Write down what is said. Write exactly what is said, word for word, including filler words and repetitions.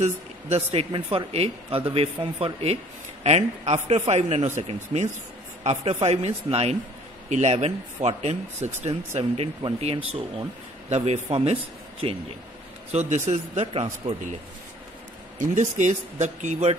Is the statement for A or the waveform for A, and after five nanoseconds means after five means nine, eleven, fourteen, sixteen, seventeen, twenty and so on, the waveform is changing. So this is the transport delay. In this case, the keyword